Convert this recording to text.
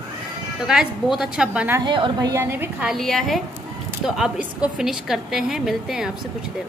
तो गाइस बहुत अच्छा बना है और भैया ने भी खा लिया है। तो अब इसको फिनिश करते हैं, मिलते हैं आपसे कुछ देर।